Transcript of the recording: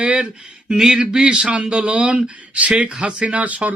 নির্বিষ আন্দোলন শেখ হাসিনা।